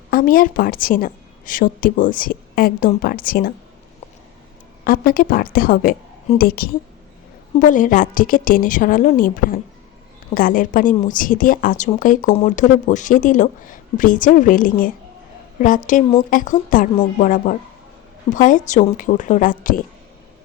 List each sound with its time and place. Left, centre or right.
0.1 s speech: left
4.9 s speech: left